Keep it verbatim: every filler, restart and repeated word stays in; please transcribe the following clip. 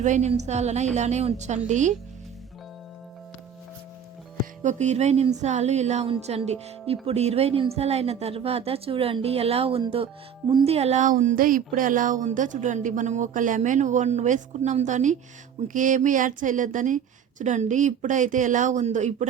ఇరవై నిమిషాలన ఇలానే ఉంచండి. ఒక ఇరవై నిమిషాలు ఇలా ఉంచండి. ఇప్పుడు ఇరవై నిమిషాలు అయిన తర్వాత చూడండి ఎలా ఉందో, ముందు ఎలా ఉందో ఇప్పుడు ఎలా ఉందో చూడండి. మనం ఒక లెమన్ వన్ వేసుకున్నాం దాన్ని ఇంకేమీ యాడ్ చేయలేదని చూడండి ఇప్పుడైతే ఎలా ఉందో. ఇప్పుడు.